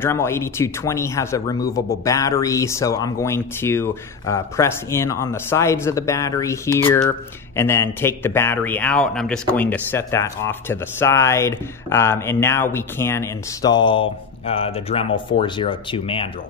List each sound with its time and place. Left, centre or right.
0.0 s speech: centre